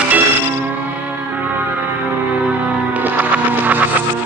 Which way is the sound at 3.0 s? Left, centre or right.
Right.